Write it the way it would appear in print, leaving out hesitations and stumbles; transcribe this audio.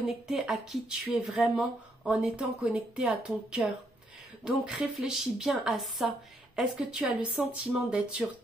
Connecté à qui tu es vraiment en étant connecté à ton cœur. Donc réfléchis bien à ça. Est-ce que tu as le sentiment d'être sur